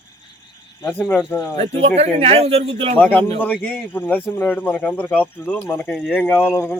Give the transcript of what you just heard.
నరసింహనాయుడు ప్రతి ఒక్కరికి న్యాయం జరుగుతుంది. మాకందరికి ఇప్పుడు నరసింహనాయుడు మనకందరికి ఆప్తుడు. మనకి ఏం కావాలనుకున్నా.